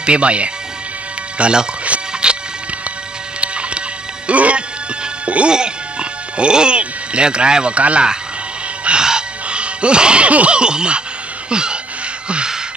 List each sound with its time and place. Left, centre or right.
0.0 s a man's voice: right
2.2 s music: right
5.5 s speech: right
8.8 s music: right
11.5 s a sound: right